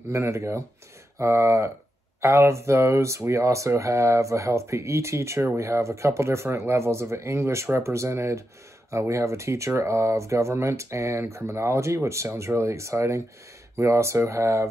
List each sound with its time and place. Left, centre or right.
0.1 s speech: right